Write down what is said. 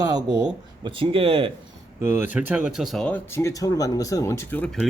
뭐 징계 그 절차를 거쳐서 징계 처벌을 받는 것은 원칙적으로 별.